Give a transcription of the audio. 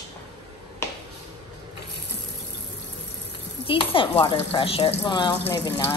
Decent water pressure. Well, maybe not.